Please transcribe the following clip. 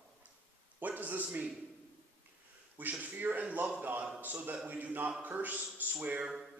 What does this mean? We should fear and love God so that we do not curse, swear,